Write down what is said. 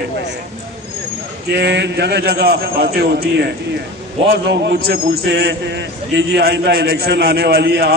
कि जगह जगह बातें होती हैं, बहुत लोग मुझसे पूछते हैं कि जी आइंदा इलेक्शन आने वाली है।